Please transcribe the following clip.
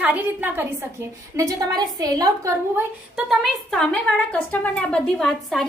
સારી રીતના કરી શકીએ. ને જો તમારે સેલ આઉટ કરવું હોય તો તમે સામેવાળા કસ્ટમરને આ બધી વાત સારી.